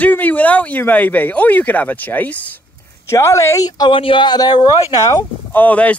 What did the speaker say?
Do me without you, maybe. Or you could have a chase. Charlie, I want you out of there right now. Oh, there's